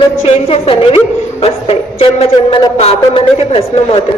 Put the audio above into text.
Changes అనేవి వస్తాయి. జన్మ జన్మల పాపం అనేది భస్మం అవుతుంది.